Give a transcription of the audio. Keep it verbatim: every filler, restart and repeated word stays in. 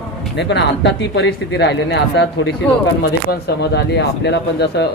नाही, पण आता ती परिस्थिती राहिली नाही. आता थोडीशी हो. लोकांमध्ये पण समज आली, आपल्याला पण जसं.